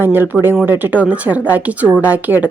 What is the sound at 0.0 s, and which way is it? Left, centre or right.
A woman's voice, right.